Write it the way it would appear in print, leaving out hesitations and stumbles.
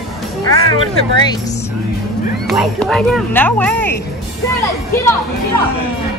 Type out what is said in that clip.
Ah, what if it breaks? Break it right now. No way. Paradise, get up, get up.